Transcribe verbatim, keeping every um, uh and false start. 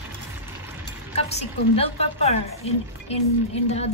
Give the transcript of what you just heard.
Capsicum, bell pepper in in in the other.